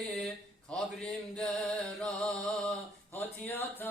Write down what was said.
Kabrimde rahat.